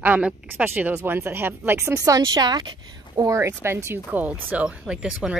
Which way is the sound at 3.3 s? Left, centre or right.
Right.